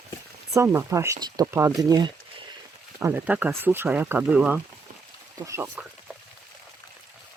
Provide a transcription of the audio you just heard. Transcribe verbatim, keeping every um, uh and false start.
Co ma paść, to padnie. Ale taka susza, jaka była, to szok.